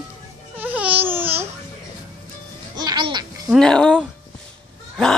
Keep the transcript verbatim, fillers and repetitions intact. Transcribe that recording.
No.